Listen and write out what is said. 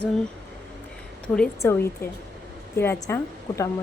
अजून थोडी चव येते तिळाच्या कुटामुळे.